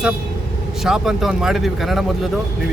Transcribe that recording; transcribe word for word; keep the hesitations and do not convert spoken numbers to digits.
Shop ಅಂತ ಒಂದು ಮಾಡಿದ್ದೀವಿ ಕನ್ನಡ ಮೊದಲದು. ನೀವು.